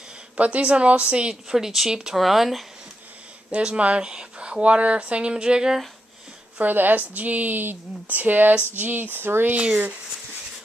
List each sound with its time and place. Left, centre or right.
0.4 s a woman's voice: right
1.3 s speech: centre
2.1 s speech: centre
3.4 s speech: right
6.6 s a woman's voice: right
9.6 s a woman's voice: right